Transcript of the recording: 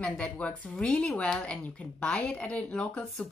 And that works really well, and you can buy it at a local supermarket.